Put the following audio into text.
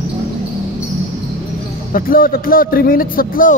Tatlo, tatlo, 3 minutes, tatlo.